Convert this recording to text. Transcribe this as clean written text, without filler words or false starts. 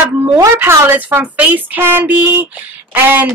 More palettes from Face Candy and